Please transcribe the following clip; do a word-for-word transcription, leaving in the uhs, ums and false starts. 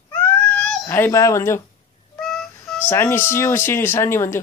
High बा भनिदेऊ। सानी सिउ सिनी सानी भनिदेऊ।